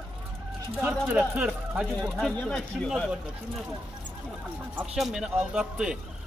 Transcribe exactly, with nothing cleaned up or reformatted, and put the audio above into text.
Şimdi kırk lira kırk. Hacı bu kırk lira. Şunlar var, şunlar var. Akşam beni aldattı.